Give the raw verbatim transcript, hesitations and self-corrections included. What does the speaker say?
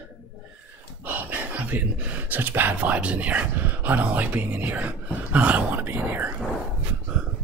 Oh man, I'm getting such bad vibes in here. I don't like being in here. I don't want to be in here.